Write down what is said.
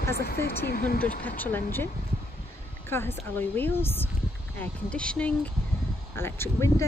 Has a 1300 petrol engine. Car has alloy wheels, air conditioning, electric window.